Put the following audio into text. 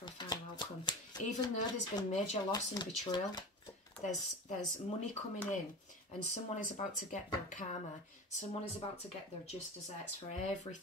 For a final outcome. Even though there's been major loss and betrayal, there's money coming in, and someone is about to get their karma. Someone is about to get their just desserts for everything.